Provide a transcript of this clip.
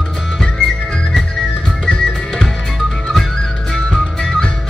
(no speech)